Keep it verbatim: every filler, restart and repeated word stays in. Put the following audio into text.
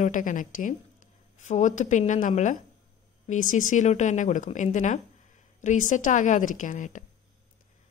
Connect ചെയ്യും. Fourth പിന്ന് നമ്മൾ V C സിയിലോട്ട് തന്നെ കൊടുക്കും. എന്തിനാ? റീസെറ്റ് ആകാതിരിക്കാനായിട്ട്.